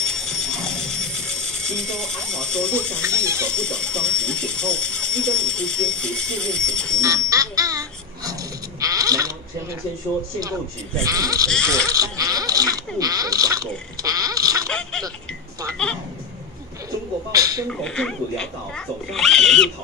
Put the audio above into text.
新州安华说，若干预和部长双补选后，伊德里苏坚持卸任前处理。南洋陈鸿谦说，限购旨在避免囤货，但马来库存管够。中国报生活困苦潦倒，走上绝路逃。